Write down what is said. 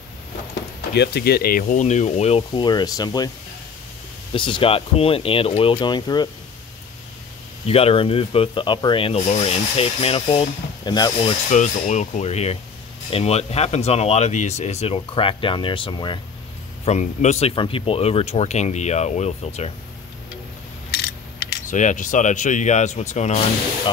You have to get a whole new oil cooler assembly. This has got coolant and oil going through it. You got to remove both the upper and the lower intake manifold, and that will expose the oil cooler here. And what happens on a lot of these is it'll crack down there somewhere, mostly from people over torquing the oil filter. So yeah, just thought I'd show you guys what's going on.